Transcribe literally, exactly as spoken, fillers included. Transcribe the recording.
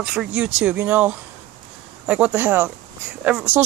For YouTube, you know? Like, what the hell? Every, social